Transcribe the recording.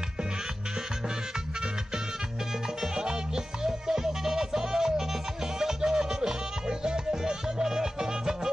Aquí viendo los cabezales, sí señor. Cuidado, no se lo arrastre, muchachos.